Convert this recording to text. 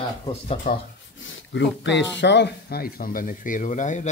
Találkoztak a gruppéssal. Há, itt van benne egy fél órája, de.